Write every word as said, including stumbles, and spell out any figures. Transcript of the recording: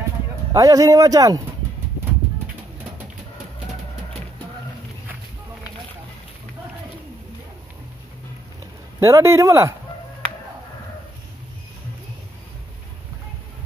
Ayo sini macan. Derodi di mana?